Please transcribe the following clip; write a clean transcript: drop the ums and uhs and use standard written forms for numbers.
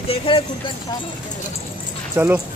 देख रहे खुद का निशान। चलो।